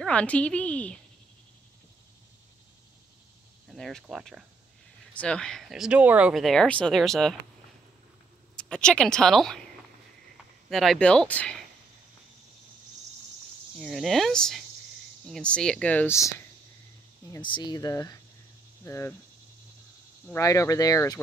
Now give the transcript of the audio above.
You're on TV. And there's Quattra. So there's a door over there. So there's a chicken tunnel that I built. Here it is. You can see it goes, you can see the right over there is where